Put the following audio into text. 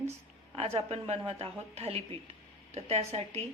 आज आपण बनवत आहोत थालीपीठ. तर त्यासाठी